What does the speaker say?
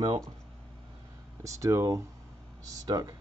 Melt is still stuck.